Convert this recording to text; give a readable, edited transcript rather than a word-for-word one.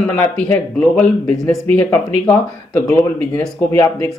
बनाती है, global business भी है कंपनी का, तो ग्लोबल बिजनेस को भी आप देख।